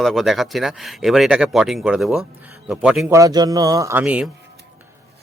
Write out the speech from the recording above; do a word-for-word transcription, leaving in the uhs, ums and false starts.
করে দেখাচ্ছি না। এবার এটাকে পটিং করে দেবো। তো পটিং করার জন্য আমি।